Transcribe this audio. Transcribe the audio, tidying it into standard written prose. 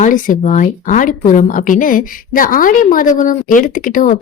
ஆடி செவ்வாய், ஆடிப்பூரம் அப்படின்னு இந்த ஆடி மாதம் எடுத்துக்கிட்டோம்.